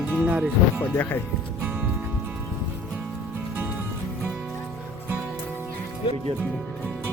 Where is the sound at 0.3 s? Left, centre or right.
Right.